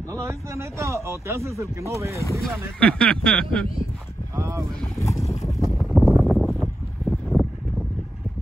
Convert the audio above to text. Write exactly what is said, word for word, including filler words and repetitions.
¿No la viste, neta? ¿O te haces el que no ves? Sí, la neta. Ah, bueno.